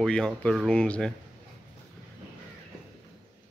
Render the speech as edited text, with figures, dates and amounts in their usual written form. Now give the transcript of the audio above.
यहाँ पर रूम्स हैं।